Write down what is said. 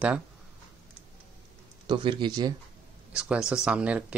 है। तो फिर कीजिए इसको ऐसा सामने रख के।